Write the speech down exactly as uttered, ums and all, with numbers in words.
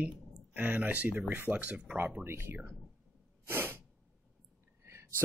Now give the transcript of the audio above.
And I see the reflexive property here.